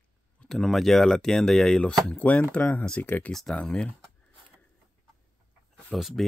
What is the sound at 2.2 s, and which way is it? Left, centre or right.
Speech, left.